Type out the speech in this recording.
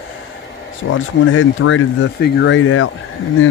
So I just went ahead and threaded the figure eight out, and then